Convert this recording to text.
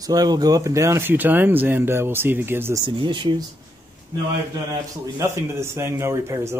So I will go up and down a few times, and we'll see if it gives us any issues. No, I've done absolutely nothing to this thing, no repairs at